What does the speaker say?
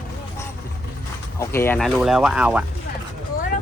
โอเคอันนะรู้แล้วว่าเอาอ่ะ โอ้ยเรา